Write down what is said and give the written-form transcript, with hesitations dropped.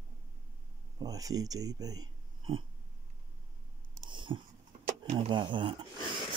By a few dB. Huh. How about that?